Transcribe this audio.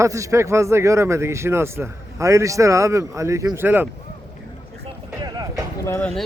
Satış pek fazla göremedik işin aslı. Hayırlı işler abim. Aleykümselam. Ne?